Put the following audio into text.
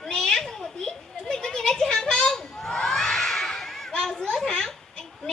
Né sang một tí, chúng mình có nhìn thấy chị Hằng không? Vào giữa tháng anh.